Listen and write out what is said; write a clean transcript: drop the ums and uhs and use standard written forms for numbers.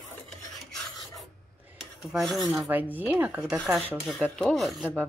Варю на воде, а когда каша уже готова, добавляю.